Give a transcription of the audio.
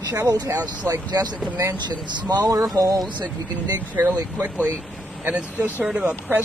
Shovel tests, like Jessica mentioned, smaller holes that you can dig fairly quickly, and it's just sort of a